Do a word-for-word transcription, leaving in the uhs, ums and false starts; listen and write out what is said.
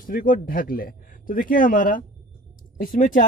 को ढक ले। तो देखिए हमारा इसमें चार।